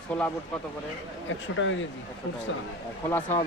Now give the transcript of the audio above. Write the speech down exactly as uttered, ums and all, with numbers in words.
ছোলা বুট কত করে? একশো টাকা কেজি। একশো টাকা কেজি। আর খোলা।